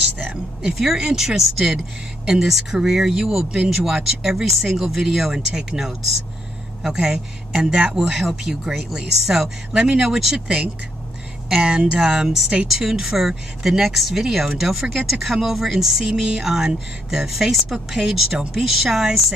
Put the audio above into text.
Them. If you're interested in this career, you will binge watch every single video and take notes, okay? And that will help you greatly. So let me know what you think, and stay tuned for the next video. And don't forget to come over and see me on the Facebook page. Don't be shy. Say